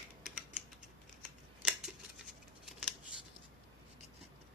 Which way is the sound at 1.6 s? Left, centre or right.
Centre.